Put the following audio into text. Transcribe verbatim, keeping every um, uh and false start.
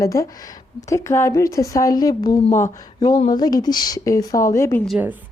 de tekrar bir teselli bulma yoluna da gidiş sağlayabileceğiz.